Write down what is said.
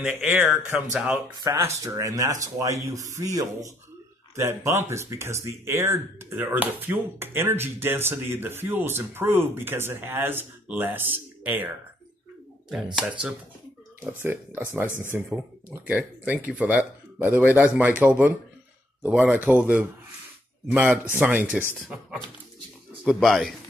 The air comes out faster, and that's why you feel that bump, is because the air or the fuel energy density of the fuel is improved because it has less air. That's that simple. That's it. That's nice and simple. Okay, thank you for that. By the way, that's Mike Colburn, the one I call the mad scientist. Goodbye.